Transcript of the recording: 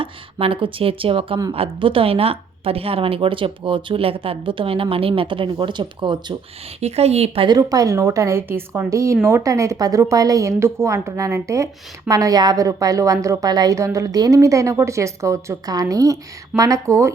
మనకు చేర్చే ఒక అద్భుతమైన పరిహారం అని కూడా చెప్పుకోవచ్చు, లేకపోతే అద్భుతమైన మనీ మెథడ్ అని కూడా చెప్పుకోవచ్చు. ఇక ఈ 10 రూపాయల నోట్ అనేది తీసుకోండి. ఈ నోట్ అనేది 10 రూపాయలే ఎందుకు అంటున్నానంటే మనం 50 రూపాయలు, 100 రూపాయలు, 500 దేని మీదైనా కూడా చేసుకోవచ్చు. కానీ మనకు